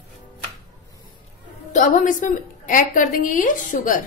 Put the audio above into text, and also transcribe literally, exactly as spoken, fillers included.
तो अब हम इसमें ऐड कर देंगे ये शुगर।